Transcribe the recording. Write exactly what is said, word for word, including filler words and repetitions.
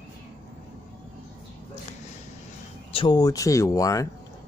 出去玩。